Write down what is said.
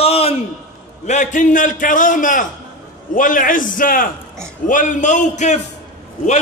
لكن الكرامة والعزة والموقف.